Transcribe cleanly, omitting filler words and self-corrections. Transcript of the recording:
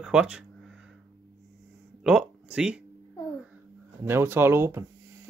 Watch. Oh, see? Oh. And now it's all open.